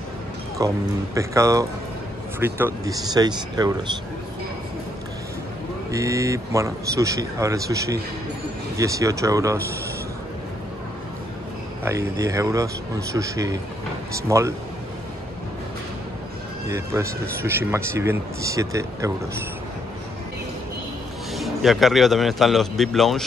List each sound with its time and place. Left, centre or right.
0.6 s speech: centre
5.9 s speech: centre
11.8 s speech: centre
16.6 s speech: centre
21.4 s a man's voice: centre